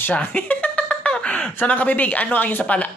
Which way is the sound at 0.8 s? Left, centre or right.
Centre.